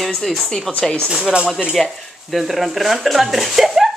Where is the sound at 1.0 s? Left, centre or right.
Centre.